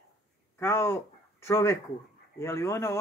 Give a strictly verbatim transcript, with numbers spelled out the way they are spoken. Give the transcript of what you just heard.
Kao čoveku. Je li ono.